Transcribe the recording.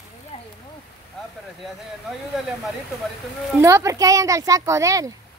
Ah, pero si ya se llenó, ayúdale a Marito, Marito no. No, porque ahí anda el saco de él.